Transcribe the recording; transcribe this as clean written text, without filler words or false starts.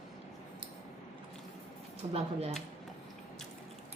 Khublei, khublei.